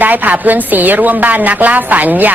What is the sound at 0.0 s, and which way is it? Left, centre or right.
A woman's voice, right.